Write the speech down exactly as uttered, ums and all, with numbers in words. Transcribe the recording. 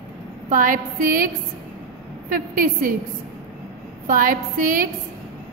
Five six fifty six, five six.